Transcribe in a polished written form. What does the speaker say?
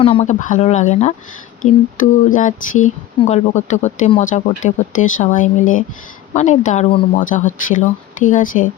আমাকে ভালো লাগে না, কিন্তু যাচ্ছি গল্প করতে করতে, মজা করতে করতে সবাই মিলে, মানে দারুণ মজা হচ্ছিলো, ঠিক আছে।